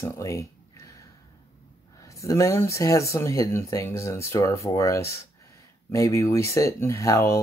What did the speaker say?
The moon has some hidden things in store for us. Maybe we sit and howl.